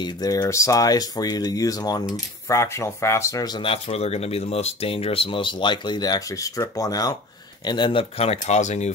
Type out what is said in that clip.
They're sized for you to use them on fractional fasteners, and that's where they're going to be the most dangerous and most likely to actually strip one out and end up kind of causing you